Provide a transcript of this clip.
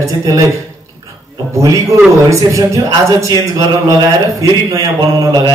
चाहिँ त्यसलाई भोलिको रिसेप्सन थियो, आज चेन्ज गरेर लगाएर फेरि नयाँ बनाउन लगाएर।